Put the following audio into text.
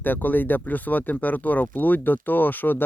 Коли йде плюсова температура, вплоть до того, що